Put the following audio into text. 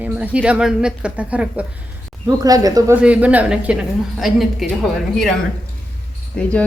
હમણાં હીરામણ નથી કરતા, ખરેખર ભૂખ લાગે તો પછી બનાવી નાખીએ ને. આજ નથી કર્યું સવારમાં હીરામણ. તે જો.